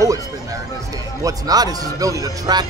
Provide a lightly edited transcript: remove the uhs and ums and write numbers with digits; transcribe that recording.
It's been there in this game. What's not is his ability to track